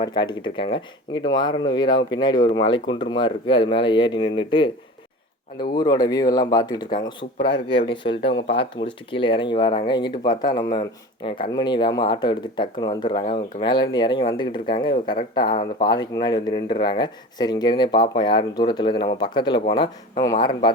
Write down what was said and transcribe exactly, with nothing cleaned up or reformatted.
மாதிரி காட்டிக்கிட்டு இருக்காங்க. இங்கிட்டு மாறனும் வீராவும் பின்னாடி ஒரு மலை குன்று மாதிரி இருக்குது. அது மேலே ஏறி நின்றுட்டு அந்த ஊரோட வியூ எல்லாம் பார்த்துக்கிட்டு இருக்காங்க. சூப்பராக இருக்குது அப்படின்னு சொல்லிட்டு அவங்க பார்த்து முடிச்சுட்டு கீழே இறங்கி வராங்க. இங்கிட்டு பார்த்தா நம்ம கண்மணி வேகமாக ஆட்டோ எடுத்துட்டு டக்குன்னு வந்துடுறாங்க. அவங்க மேலேருந்து இறங்கி வந்துக்கிட்டு இருக்காங்க. கரெக்டாக அந்த பாதைக்கு முன்னாடி வந்து நின்றுடுறாங்க. சரி, இங்கேருந்தே பார்ப்போம் யாரும் தூரத்துலேருந்து நம்ம பக்கத்தில் போனால் நம்ம மாறன் பார்த்து.